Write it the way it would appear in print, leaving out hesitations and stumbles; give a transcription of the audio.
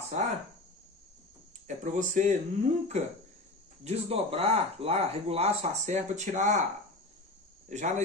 Passar é para você nunca desdobrar lá, regular a sua serra para tirar já na